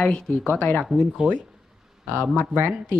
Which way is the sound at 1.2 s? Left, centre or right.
Centre.